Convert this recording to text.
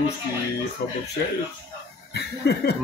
Русские их обобщают.